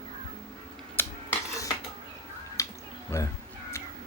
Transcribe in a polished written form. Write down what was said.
네.